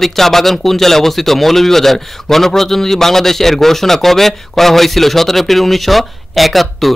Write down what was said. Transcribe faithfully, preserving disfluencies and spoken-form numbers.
চা বাগান কোন জেলায় অবস্থিত? মৌলভীবাজার। গণপ্রজাতন্ত্রী বাংলাদেশ এর ঘোষণা কবে করা হয়েছিল? সতেরো এপ্রিল উনিশশো একাত্তর।